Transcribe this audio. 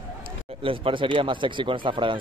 Les parecería más sexy con esta fragancia.